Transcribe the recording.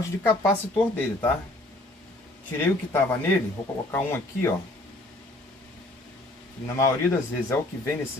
De capacitor dele, tá? Tirei o que estava nele, vou colocar um aqui, ó. Na maioria das vezes é o que vem nesse.